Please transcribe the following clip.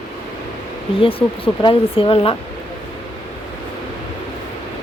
ஐயா சூப்பர் சூப்பராக இருக்குது சிவன்லாம்.